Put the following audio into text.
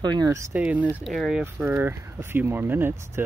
So I'm going to stay in this area for a few more minutes to